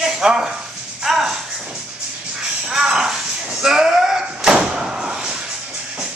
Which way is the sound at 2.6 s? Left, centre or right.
Centre.